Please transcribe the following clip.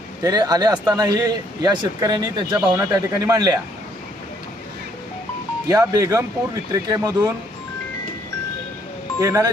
ते आले असतानाही या शेतकऱ्यांनी त्यांच्या भावना त्या ठिकाणी मांडल्या. या बेगमपूर वितरिकेमधून येणाऱ्या.